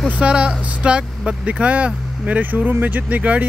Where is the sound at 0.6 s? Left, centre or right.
Centre.